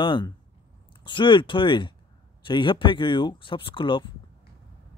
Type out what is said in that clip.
수요일, 토요일 저희 협회 교육 섭스클럽.